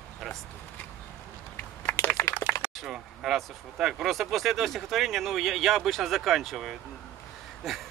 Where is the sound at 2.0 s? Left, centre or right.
Left.